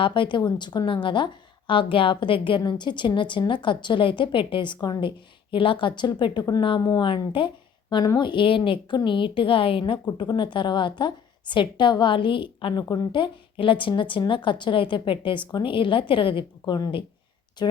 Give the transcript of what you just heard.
అయితే ఉంచుకున్నాం కదా, ఆ గ్యాప్ దగ్గర నుంచి చిన్న చిన్న ఖర్చులు అయితే పెట్టేసుకోండి. ఇలా ఖర్చులు పెట్టుకున్నాము అంటే మనము ఏ నెక్ నీట్గా అయినా కుట్టుకున్న తర్వాత సెట్ అవ్వాలి అనుకుంటే ఇలా చిన్న చిన్న ఖర్చులు అయితే పెట్టేసుకొని ఇలా తిరగదిప్పుకోండి.